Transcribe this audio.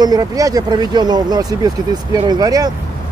Мероприятия, проведенного в Новосибирске 31 января.